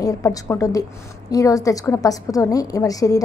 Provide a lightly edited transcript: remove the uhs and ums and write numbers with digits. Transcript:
ఏర్పరచుకుంటుంది. ఈరోజు తెచ్చుకున్న పసుపుతోని మరి శరీరం.